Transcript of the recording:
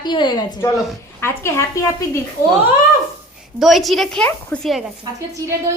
হয়ে গেছে। চলো। আজকে হ্যাপি হ্যাপি দিন। ও দই চিড়ে খেয়ে খুশি হয়ে গেছে। আজকে চিড়ে দই।